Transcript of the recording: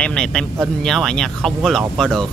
Tem này tem in nha các bạn nha, không có lột ra được.